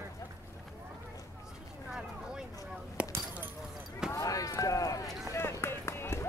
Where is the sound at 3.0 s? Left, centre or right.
Centre.